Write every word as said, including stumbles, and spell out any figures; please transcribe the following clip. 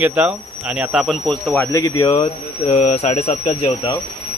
घेता आणि आता आपण पोचतो. वाजले किती? अ, साडेसात काच जेवताव.